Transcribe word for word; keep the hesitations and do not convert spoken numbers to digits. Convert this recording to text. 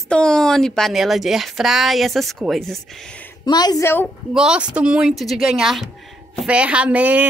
Stone, panela de air fry, essas coisas. Mas eu gosto muito de ganhar ferramentas.